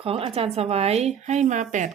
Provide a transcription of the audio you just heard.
ของอาจารย์ไสวให้มา8